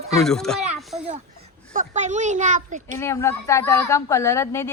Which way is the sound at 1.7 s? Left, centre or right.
Right.